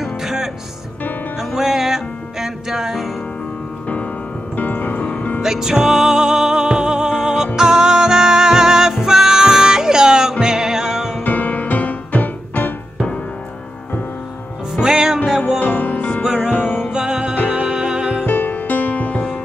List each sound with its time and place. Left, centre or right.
0.0 s music: centre
3.8 s music: left
5.4 s music: centre
11.2 s music: left
14.8 s music: centre
15.6 s music: left
16.9 s music: centre
18.2 s music: left